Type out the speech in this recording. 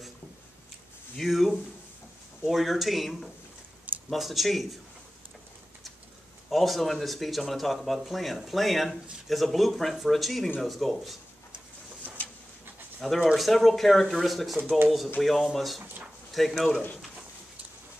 You or your team must achieve. Also in this speech, I'm going to talk about a plan. A plan is a blueprint for achieving those goals. Now, there are several characteristics of goals that we all must take note of.